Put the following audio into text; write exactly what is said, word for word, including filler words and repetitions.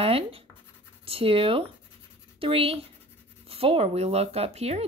One, two, three, four. We look up here.